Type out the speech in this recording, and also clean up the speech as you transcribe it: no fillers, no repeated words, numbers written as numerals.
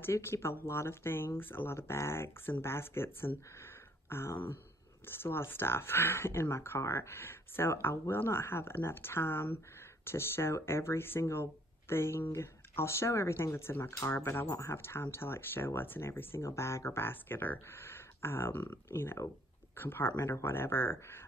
I do keep a lot of things, a lot of bags and baskets and just a lot of stuff in my car. So I will not have enough time to show every single thing. I'll show everything that's in my car, but I won't have time to like show what's in every single bag or basket or, you know, compartment or whatever.